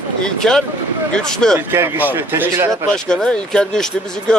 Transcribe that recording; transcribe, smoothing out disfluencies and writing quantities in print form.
İlker Güçlü. İlker Güçlü, Teşkilat Başkanı İlker Güçlü bizi gördü.